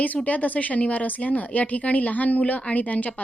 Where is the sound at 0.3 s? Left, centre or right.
Left.